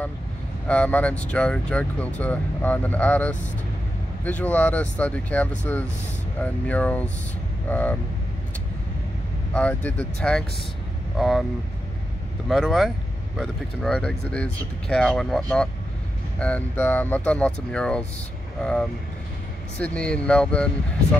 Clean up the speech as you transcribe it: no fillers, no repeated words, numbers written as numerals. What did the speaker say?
My name's Joe Quilter. I'm an artist, visual artist. I do canvases and murals. I did the tanks on the motorway where the Picton Road exit is with the cow and whatnot. And I've done lots of murals. Sydney and Melbourne, some